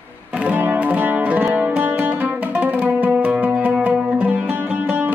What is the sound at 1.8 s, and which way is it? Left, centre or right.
Music, right.